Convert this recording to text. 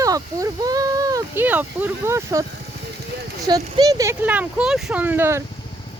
অপূর্ব, কি অপূর্ব, সত্যি দেখলাম খুব সুন্দর।